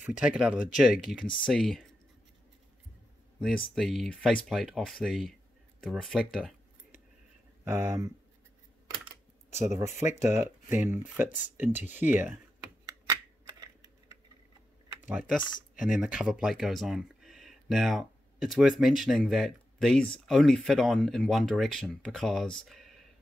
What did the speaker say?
If we take it out of the jig, you can see there's the faceplate off the reflector. So the reflector then fits into here like this, and then the cover plate goes on. Now, it's worth mentioning that these only fit on in one direction because